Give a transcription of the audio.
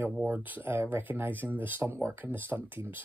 Awards, recognising the stunt work and the stunt teams.